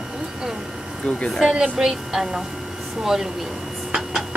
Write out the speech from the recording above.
Google Ads. Celebrate, ano, small wins.